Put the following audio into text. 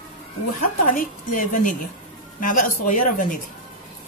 وحط عليه فانيليا، معلقه صغيرة فانيليا.